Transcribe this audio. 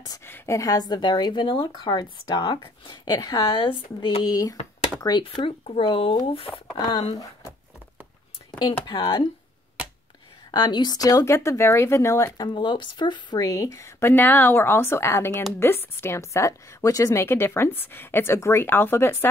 It has the Very Vanilla cardstock. It has the Grapefruit Grove ink pad. You still get the Very Vanilla envelopes for free, but now we're also adding in this stamp set, which is Make a Difference. It's a great alphabet set.